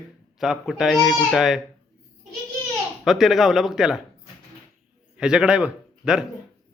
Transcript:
चाप कुठं आहे, हे कुठं आहे? हो, त्यानं गावला बघ त्याला. ह्याच्याकडे आहे बघ, धर.